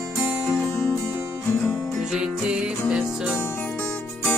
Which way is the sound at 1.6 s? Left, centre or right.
Centre.